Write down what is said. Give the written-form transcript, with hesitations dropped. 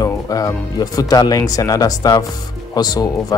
Your footer links and other stuff also over.